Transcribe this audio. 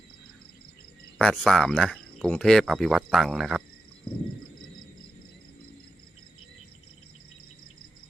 83 นะ กรุงเทพอภิวัตตังนะครับ